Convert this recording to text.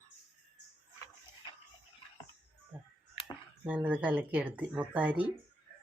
ഞാനത് കലക്കിയെടുത്ത് മുത്താരി.